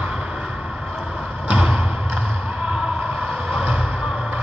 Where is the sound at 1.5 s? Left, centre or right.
Right.